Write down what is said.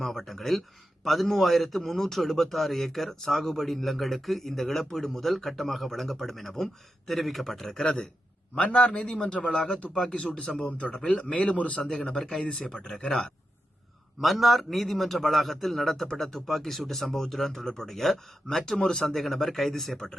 மாவட்டங்களில் 13,376 ஏக்கர் சாகுபடி நிலங்களுக்கு இந்த இழப்பீடு முதல் கட்டமாக வழங்கப்படும் எனவும் தெரிவிக்கப்பட்டிருக்கிறது. மன்னார் நீதிமன்ற வளாக துப்பாக்கி சூட்டு சம்பவம் தொடர்பில் மேலும் ஒரு சந்தேக நபர் கைது செய்யப்பட்டிருக்கிறார். மன்னார் நீதிமன்ற வளாகத்தில் நடத்தப்பட்ட துப்பாக்கி சூட்டு சம்பவத்துடன் தொடர்புடைய மற்றொரு சந்தேக நபர் கைது செய்யப்பட்டிருக்கிறார்.